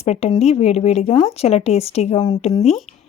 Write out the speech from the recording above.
పెట్టండి. వేడివేడిగా చాలా టేస్టీగా ఉంటుంది.